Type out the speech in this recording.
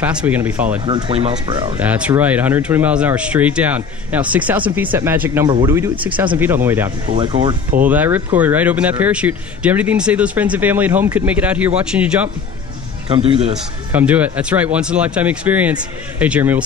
Fast are we going to be falling? 120 miles per hour. That's right, 120 miles an hour straight down. Now, 6,000 feet's that magic number. What do we do at 6,000 feet on the way down? Pull that cord. Pull that ripcord, right? Open that parachute. Do you have anything to say to those friends and family at home couldn't make it out here watching you jump? Come do this. Come do it. That's right, once in a lifetime experience. Hey, Jeremy, we'll